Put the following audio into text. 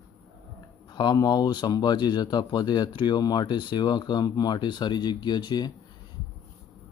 Farm house Ambaji જતા પદયાત્રીઓ માટે સેવા કેમ્પ માટે સારી જગ્યા છે.